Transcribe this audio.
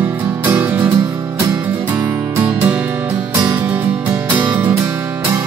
(no speech)